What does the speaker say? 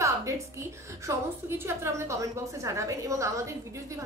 Updates কি, সমস্ত কিছু আপনারা আমাদের কমেন্ট বক্সে জানাবেন। এবং আমাদের ভিডিও যদি